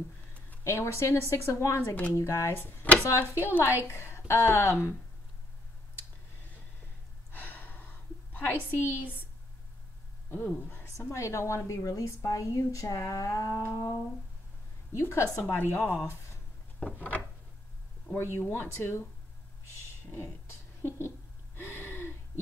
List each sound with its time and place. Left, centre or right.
0.7 s a woman's voice: left
7.2 s gasp: left
8.5 s a woman's voice: left
10.3 s a woman's voice: left
14.9 s a woman's voice: left
16.8 s a woman's voice: left
18.1 s a woman's voice: left
20.2 s speech: left
21.5 s gasp: left